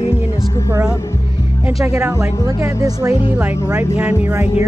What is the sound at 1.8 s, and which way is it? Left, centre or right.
Music, right.